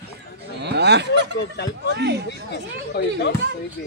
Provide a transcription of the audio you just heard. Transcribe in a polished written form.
Ah.